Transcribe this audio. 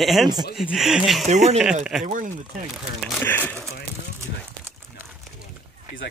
Ants? They weren't in the tank apparently. He's like, no, it wasn't. He's like,